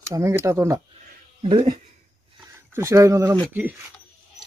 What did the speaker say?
സമയം കിട്ടാത്തതുകൊണ്ടാണ്. എന്നിട്ട് തൃശ്ശൂരായി ഒന്നുകൂടെ മുക്കി.